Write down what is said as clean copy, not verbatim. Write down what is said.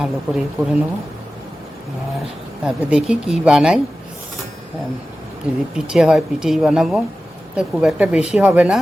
ভালো করে করে নেবো। আর তারপরে দেখি কি বানাই। যদি পিঠে হয় পিঠেই বানাবো, তো খুব একটা বেশি হবে না।